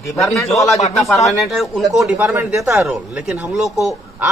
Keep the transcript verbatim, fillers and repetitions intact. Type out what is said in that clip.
Department वाला जितना permanent है उनको डिपार्टमेंट देता है रोल, लेकिन हम लोग को।